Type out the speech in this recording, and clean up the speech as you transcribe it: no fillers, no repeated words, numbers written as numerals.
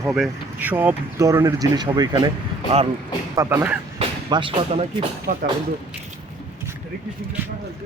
হবে, সব ধরনের জিনিস হবে এখানে। আর পাতা না, বাঁশ পাতা না কি পাতা বন্ধু? এটা কি?